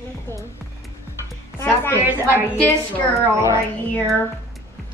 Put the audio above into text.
Sisters are Like this girl right here.